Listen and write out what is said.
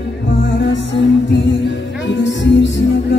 Para sentir y decir sin hablar.